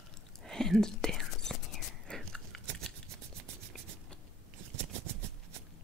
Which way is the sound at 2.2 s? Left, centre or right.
Right.